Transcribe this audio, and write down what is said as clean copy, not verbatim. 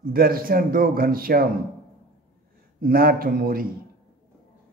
दर्शन दो घनश्याम नाथ मोरी.